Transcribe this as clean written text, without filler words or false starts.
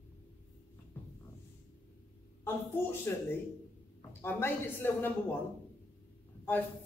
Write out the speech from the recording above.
Unfortunately, I made it to level number 1. I